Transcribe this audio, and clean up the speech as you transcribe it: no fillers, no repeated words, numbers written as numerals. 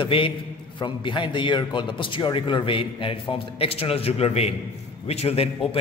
The vein from behind the ear called the posterior auricular vein, and it forms the external jugular vein, which will then open.